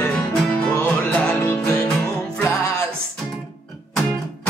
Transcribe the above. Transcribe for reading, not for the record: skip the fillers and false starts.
Con la luz en un flash.